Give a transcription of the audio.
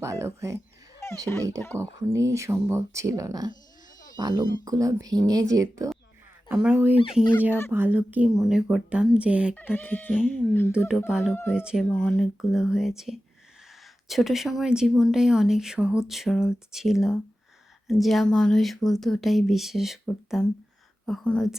পালক হয়। আসলে এটা কখনোই সম্ভব ছিল না, পালকগুলো ভেঙে যেত। আমরা ওই ভেঙে যাওয়া পালকই মনে করতাম যে একটা থেকে দুটো পালক হয়েছে এবং অনেকগুলো হয়েছে। ছোট সময়ের জীবনটাই অনেক সহজ সরল ছিল, যা মানুষ বলতো ওটাই বিশ্বাস করতাম। কখনো।